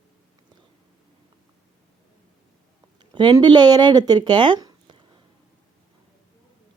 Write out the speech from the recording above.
ரெண்டு லேயராக எடுத்திருக்கேன்.